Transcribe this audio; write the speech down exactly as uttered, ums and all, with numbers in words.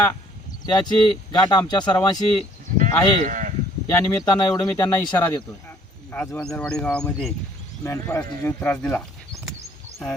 त्याची गाठ आमच्या सर्वांशी आहे. या निमित्तानं एवढं मी त्यांना इशारा देतो. आज वंजारवाडी गावामध्ये मेंढपाळासनी जो त्रास दिला.